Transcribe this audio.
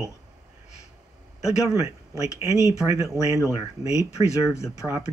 The government, like any private landowner, may preserve the property.